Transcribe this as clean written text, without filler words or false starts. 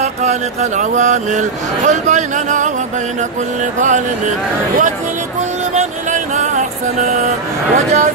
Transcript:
خالق العوامل، حل بيننا وبين كل ظالم، واجز لكل من إلينا أحسنا. وجاز.